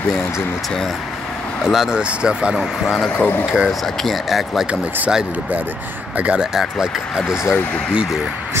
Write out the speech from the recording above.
Bands in the town. A lot of the stuff I don't chronicle because I can't act like I'm excited about it. I got to act like I deserve to be there.